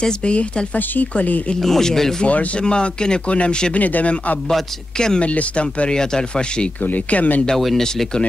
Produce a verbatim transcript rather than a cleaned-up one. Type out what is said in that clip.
Bejjiegħ tal-faxxikoli illi. Mhux bil-fors, imma kien ikun hemm xi bniedem imqabbad kemm mill-istamperija tal-faxxikoli, kemm minn daw in-nies li kienu.